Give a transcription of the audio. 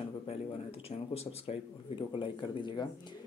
Channel पर पहली बार आए तो चैनल को सब्सक्राइब और वीडियो को लाइक कर दीजिएगा।